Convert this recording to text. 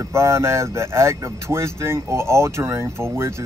Defined as the act of twisting or altering for which